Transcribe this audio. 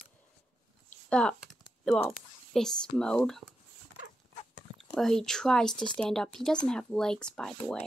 Well, this mode, where he tries to stand up. He doesn't have legs, by the way.